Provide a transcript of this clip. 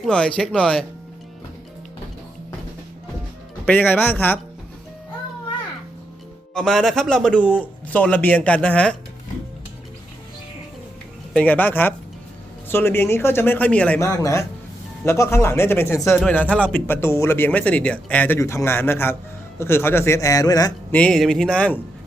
หน่อยเช็คหน่อย เป็นยังไงบ้างครับ ต่อมานะครับเรามาดูโซนระเบียงกันนะฮะ เป็นไงบ้างครับ โซนระเบียงนี้ก็จะไม่ค่อยมีอะไรมากนะ แล้วก็ข้างหลังเนี่ยจะเป็นเซ็นเซอร์ด้วยนะ ถ้าเราปิดประตูระเบียงไม่สนิทเนี่ยแอร์จะหยุดทำงานนะครับ ก็คือเขาจะ save แอร์ด้วยนะ นี่จะมีที่นั่ง